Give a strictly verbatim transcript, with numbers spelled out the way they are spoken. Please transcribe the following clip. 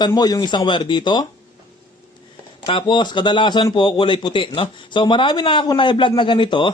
Mo yung isang wire dito. Tapos kadalasan po kulay puti, no? So marami na ako na-vlog na ganito.